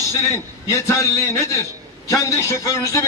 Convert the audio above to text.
İşçiliğin yeterliliği nedir? Kendi şoförünüzü